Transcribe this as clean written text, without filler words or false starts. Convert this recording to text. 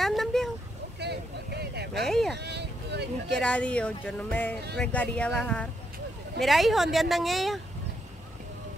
Andan, viejo? Ella. Ni quiera Dios, yo no me arriesgaría a bajar. Mira, hijo, ¿dónde andan ellas?